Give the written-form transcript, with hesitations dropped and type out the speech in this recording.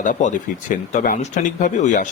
পদে ফিরছেন। তবে আনুষ্ঠানিকভাবে ওই